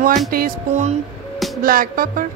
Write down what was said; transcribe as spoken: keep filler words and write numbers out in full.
One teaspoon black pepper.